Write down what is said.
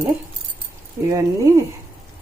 ఇవన్నీ.